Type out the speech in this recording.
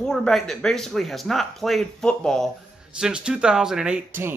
Quarterback that basically has not played football since 2018.